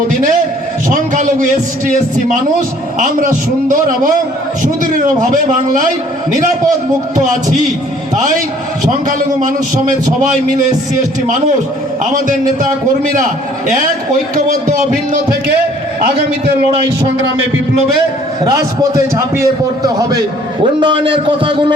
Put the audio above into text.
দিনে সংখ্যালঘু ST SC মানুষ আমরা সুন্দর এবং সুদৃঢ়ভাবে বাংলায় নিরাপদ মুক্ত আছি। তাই সংখ্যালঘু মানুষ সমেত সবাই মিলে এসসি এসটি মানুষ, আমাদের নেতা কর্মীরা এক ঐক্যবদ্ধ অভিন্ন থেকে আগামীতে লড়াই সংগ্রামে বিপ্লবে রাজপথে ঝাঁপিয়ে পড়তে হবে। উন্নয়নের কথাগুলো।